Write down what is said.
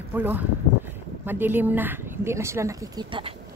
Pulo, madilim na. Hindi na sila nakikita.